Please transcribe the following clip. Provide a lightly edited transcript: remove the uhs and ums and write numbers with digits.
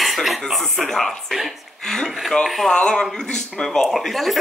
Ostavite se seljaci. Kao, hvala vam ljudi što me volite. Da li